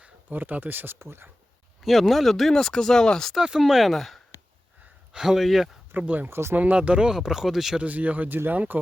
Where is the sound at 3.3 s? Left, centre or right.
Centre.